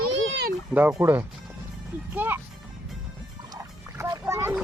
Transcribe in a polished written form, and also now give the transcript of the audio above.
दाव कुठं?